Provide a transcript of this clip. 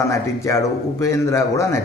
నటించాడు, ఉపేంద్ర కూడా.